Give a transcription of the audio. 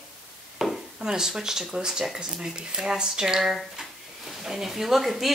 I'm going to switch to glue stick because it might be faster. And if you look at these